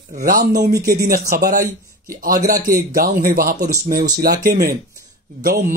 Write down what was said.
रामनवमी के दिन एक खबर आई कि आगरा के एक गांव है, वहां पर उसमें उस इलाके में गौ।